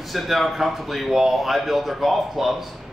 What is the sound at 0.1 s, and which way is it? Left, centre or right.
Speech, centre.